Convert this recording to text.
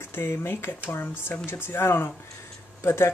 They make it for them, Seven Gypsies. I don't know. But that